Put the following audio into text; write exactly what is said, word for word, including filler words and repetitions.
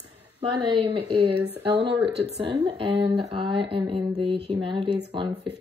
My name is Eleanor Richardson and I am in the Humanities one fifty.